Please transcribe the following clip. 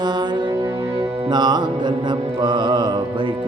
நாங்கள் நம் பாவைகள்.